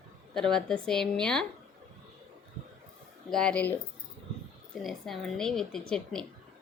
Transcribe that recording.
తర్వాత సేమ్యా గారెలు తినేసామండి విత్ చట్నీ.